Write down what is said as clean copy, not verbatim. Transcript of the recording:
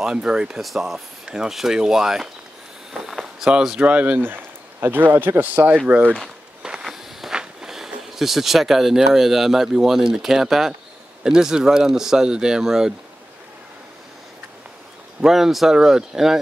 I'm very pissed off, and I'll show you why. So I was driving, I took a side road just to check out an area that I might be wanting to camp at, and this is right on the side of the damn road. Right on the side of the road. And